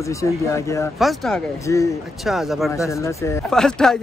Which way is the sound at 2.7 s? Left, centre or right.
Centre.